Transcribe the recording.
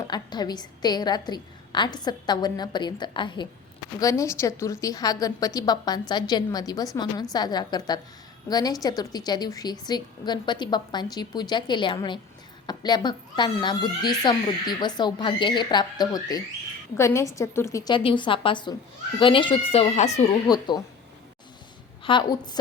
28 ते रात्री 8:57पर्यंत आहे. गणेश चतुर्थी हा गणपती बाप्पांचा जन्मदिवस म्हणून साजरा करतात. गणेश चतुर्थीच्या दिवशी श्री गणपती बाप्पांची पूजा केल्यामुळे आपल्या भक्तांना बुद्धी, समृद्धी व सौभाग्य हे प्राप्त होते. गणेश चतुर्थीच्या दिवसापासून गणेश उत्सव हा सुरू होतो. हा उत्सव.